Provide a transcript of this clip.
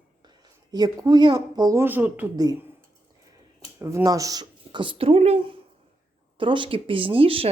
Яку я положу туди, в нашу каструлю, трошки пізніше.